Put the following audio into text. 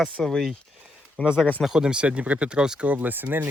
Масовий. У нас зараз знаходимося Дніпропетровська область, Синельник.